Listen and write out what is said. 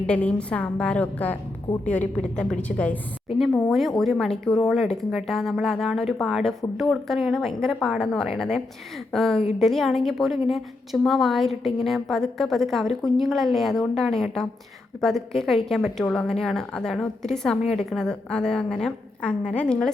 ഇഡ്ഡലിയും സാമ്പാറും ഒക്കെ കൂട്ടി ഒരു പിടുത്തം പിടിച്ചു ഗൈസ്. പിന്നെ മോന് ഒരു മണിക്കൂറോളം എടുക്കും കേട്ടോ. നമ്മൾ അതാണ് ഒരു പാട്. ഫുഡ് കൊടുക്കണതാണ് ഭയങ്കര പാടെന്ന് പറയണത്. ഇഡ്ഡലി ആണെങ്കിൽ പോലും ഇങ്ങനെ ചുമ്മാ വായിലിട്ട് ഇങ്ങനെ പതുക്കെ പതുക്കെ, അവർ കുഞ്ഞുങ്ങളല്ലേ, അതുകൊണ്ടാണ് കേട്ടോ, പതുക്കെ കഴിക്കാൻ പറ്റുള്ളൂ. അങ്ങനെയാണ്, അതാണ് ഒത്തിരി സമയം എടുക്കണത്. അത് അങ്ങനെ അങ്ങനെ നിങ്ങൾ.